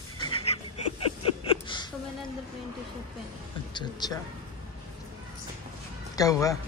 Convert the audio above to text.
तो मैंने अंदर plane T shirt पहनी। अच्छा, क्या हुआ?